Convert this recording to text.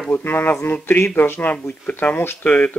Но она внутри должна быть, потому что это